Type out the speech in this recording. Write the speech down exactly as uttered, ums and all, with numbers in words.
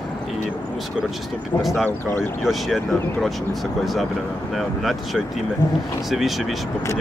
I uskoro će stupiti na snagu kao još jedna pročelnica koja je izabrana na javnom natječaju i time se više i više popunjava.